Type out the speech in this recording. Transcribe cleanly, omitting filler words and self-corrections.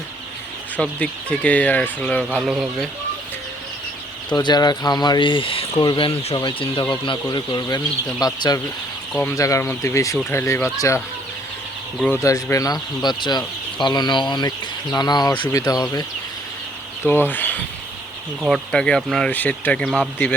সব দিক থেকে আসলে ভালো হবে। তো যারা খামারি করবেন সবাই চিন্তা ভাবনা করে করবেন। বাচ্চা কম জায়গার মধ্যে বেশি উঠাইলে বাচ্চা গ্রোথ আসবে না, বাচ্চা পালনে অনেক নানা অসুবিধা হবে। তো ঘরটাকে আপনার শেডটাকে মাপ দিবেন।